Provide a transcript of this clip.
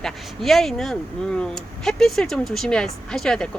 이 아이는 햇빛을 좀 조심하셔야 될 것.